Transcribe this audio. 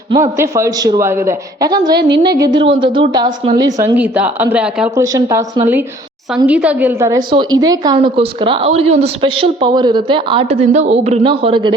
ಮತ್ತೆ ಫೈಟ್ ಶುರುವಾಗಿದೆ. ಯಾಕಂದ್ರೆ ನಿನ್ನೆ ಗೆದ್ದಿರುವಂಥದ್ದು ಟಾಸ್ಕ್ನಲ್ಲಿ ಸಂಗೀತ, ಅಂದ್ರೆ ಆ ಕ್ಯಾಲ್ಕುಲೇಷನ್ ಟಾಸ್ಕ್ನಲ್ಲಿ ಸಂಗೀತ ಗೆಲ್ತಾರೆ. ಸೊ ಇದೇ ಕಾರಣಕ್ಕೋಸ್ಕರ ಅವರಿಗೆ ಒಂದು ಸ್ಪೆಷಲ್ ಪವರ್ ಇರುತ್ತೆ, ಆಟದಿಂದ ಒಬ್ರನ್ನ ಹೊರಗಡೆ.